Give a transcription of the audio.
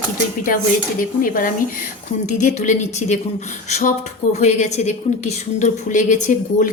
চিতই পিঠা হয়েছে দেখুন। এবার আমি খুন্তি দিয়ে তুলে নিচ্ছি। দেখুন সফট হয়ে গেছে, দেখুন কি সুন্দর ফুলে গেছে, গোল।